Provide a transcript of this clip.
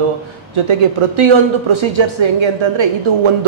ಜೊತೆಗೆ ಪ್ರತಿಯೊಂದು ಪ್ರೊಸೀಜರ್ಸ್ ಹೆಂಗೆ ಅಂತಂದರೆ ಇದು ಒಂದು.